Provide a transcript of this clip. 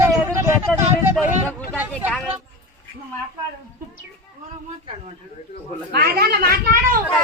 మాట్లాడు.